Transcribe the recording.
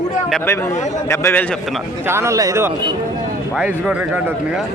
70,000 చెప్తున్నారు. ఛానల్లో ఏదో వాయిస్ కూడా రికార్డ్ అవుతుందిగా.